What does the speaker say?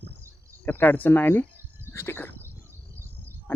त्यात काय अडचण नाही. आणि स्टिकर.